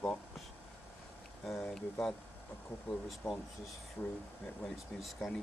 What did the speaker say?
Box. We've had a couple of responses through when it's been scanning.